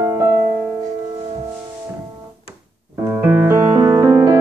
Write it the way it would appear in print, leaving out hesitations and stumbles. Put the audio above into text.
(no speech)